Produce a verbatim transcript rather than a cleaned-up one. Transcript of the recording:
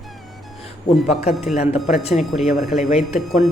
உன் பக்கத்தில் அந்த பிரச்சனைக்குரியவர்களை வைத்துக்கொண்டு.